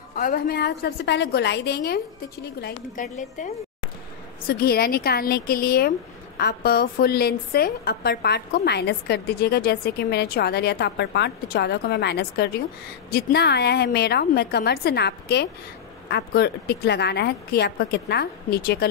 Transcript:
और अब हम यहाँ सबसे पहले गोलाई देंगे, तो चलिए गोलाई कर लेते हैं। घेरा निकालने के लिए आप फुल लेंथ से अपर पार्ट को माइनस कर दीजिएगा। जैसे कि मैंने 14 लिया था अपर पार्ट, तो 14 को मैं माइनस कर रही हूँ। जितना आया है मेरा, मैं कमर से नाप के आपको टिक लगाना है कि आपका कितना नीचे का।